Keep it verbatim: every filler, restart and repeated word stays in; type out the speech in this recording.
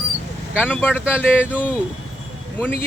కనబడతలేదు. మునిగి.